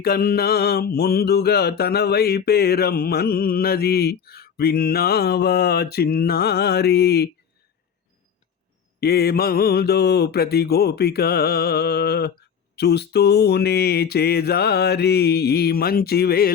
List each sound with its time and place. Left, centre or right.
0.0 s mantra: left
9.0 s mantra: left